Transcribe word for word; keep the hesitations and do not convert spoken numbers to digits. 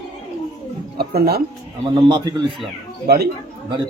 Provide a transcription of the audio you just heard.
আপনার নাম? আমার নাম মাফিকুল ইসলাম। বাড়ি? বাড়ি।